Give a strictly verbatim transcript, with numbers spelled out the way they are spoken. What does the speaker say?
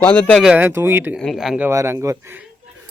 உட்காந்துட்டு தூங்கிட்டு அங்கே அங்கே வார அங்கே வார.